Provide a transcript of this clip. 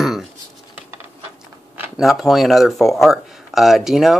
Not pulling another full art. Dino.